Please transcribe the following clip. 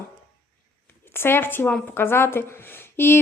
Це я хотів вам показати. І